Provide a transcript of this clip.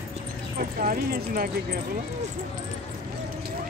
पर कहानी नहीं सुना के गया बोला।